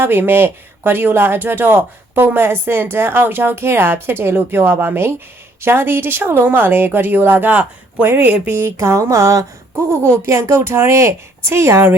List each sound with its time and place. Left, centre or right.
0.0 s speech: right
8.7 s speech: right